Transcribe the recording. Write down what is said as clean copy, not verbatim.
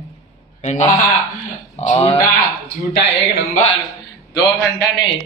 मैंने। झूठा झूठा एक नंबर, 2 घंटा नहीं।